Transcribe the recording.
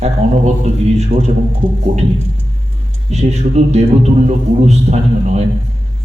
এক অনবদ্য গিরিশ ঘোষ এবং খুব কঠিন। সে শুধু দেবতুল্য গুরুস্থানীয় নয়।